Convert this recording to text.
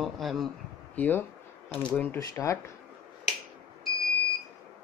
I'm here, I'm going to start.